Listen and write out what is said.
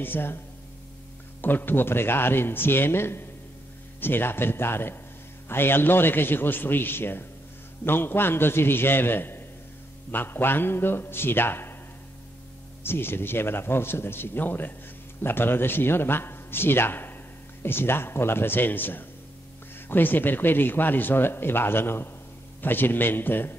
Col tuo pregare insieme, sei là per dare. È allora che si costruisce, non quando si riceve, ma quando si dà. Sì, si riceve la forza del Signore, la parola del Signore, ma si dà, e si dà con la presenza. Questo è per quelli i quali evadono facilmente.